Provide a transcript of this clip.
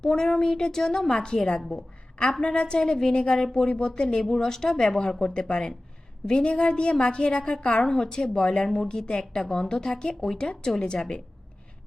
15 মিনিটের জন্য মাখিয়ে রাখবো। আপনারা চাইলে ভিনেগারের পরিবর্তে লেবুর রসটাও ব্যবহার করতে পারেন। ভিনেগার দিয়ে মাখিয়ে রাখার কারণ হচ্ছে ব্রয়লার মুরগিতে একটা গন্ধ থাকে, ওইটা চলে যাবে।